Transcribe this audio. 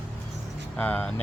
แ